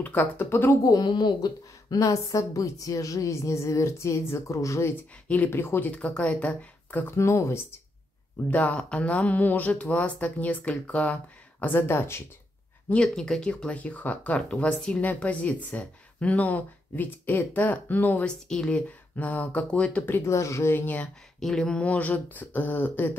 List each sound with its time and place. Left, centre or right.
0.0 s speech: left
0.8 s a woman's voice: left
8.5 s speech: centre
11.6 s speech: left
12.9 s speech: centre
18.2 s speech: centre
20.1 s speech: left
21.4 s speech: centre; by 23.1 s left